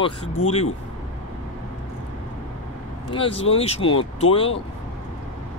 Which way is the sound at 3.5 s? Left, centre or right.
Centre.